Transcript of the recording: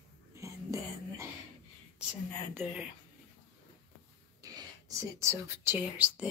And then it's another sets of chairs there.